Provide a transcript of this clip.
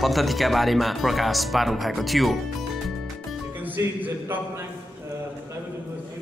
पद्धतिका बारेमा प्रकाश पार्नु भएको थियो। You can see it's a top ranked private university.